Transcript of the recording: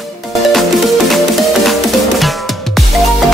(no speech)